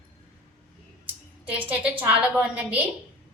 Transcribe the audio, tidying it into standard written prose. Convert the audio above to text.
Taste అయితే చాలా బాగుందండి.